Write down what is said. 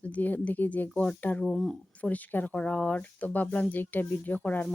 তো দেখি যে ঘরটা রুম পরিষ্কার করা অর, তো ভাবলাম যে একটা ভিডিও করার।